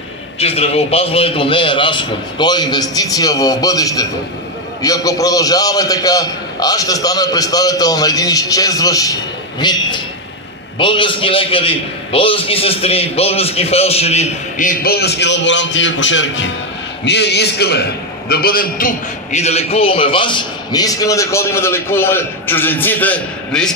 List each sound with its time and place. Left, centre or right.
0.4 s a man's voice: left; by 23.7 s centre